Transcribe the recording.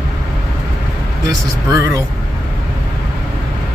This is brutal.